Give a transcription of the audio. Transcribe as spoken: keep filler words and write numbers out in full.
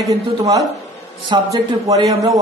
কিন্তু তোমার সাবজেক্টের পরে আমরা।